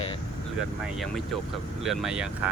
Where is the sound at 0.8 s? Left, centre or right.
Centre.